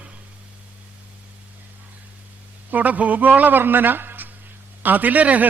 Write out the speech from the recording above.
ഇവിടെ ഭൂഗോള വർണ്ണന, അതിലെ.